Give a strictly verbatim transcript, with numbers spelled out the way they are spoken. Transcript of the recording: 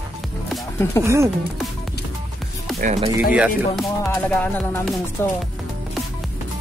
Ayan, nahihiya sila. Ibon mo, aalagaan na lang namin ng gusto.